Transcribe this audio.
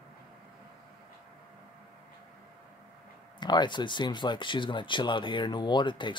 Alright, so it seems like she's gonna chill out here in the water, take